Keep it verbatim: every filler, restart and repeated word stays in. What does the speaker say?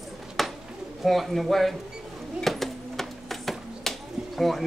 Pointing away. Pointing.